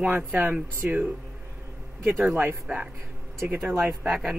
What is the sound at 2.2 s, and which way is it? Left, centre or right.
Speech, right.